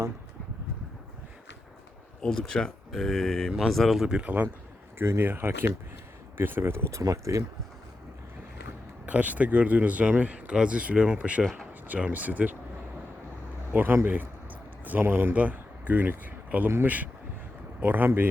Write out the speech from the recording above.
Oldukça manzaralı bir alan. Göynük'e hakim bir tepede oturmaktayım. Karşıda gördüğünüz cami Gazi Süleyman Paşa Camisi'dir. Orhan Bey zamanında Göynük alınmış. Orhan Bey.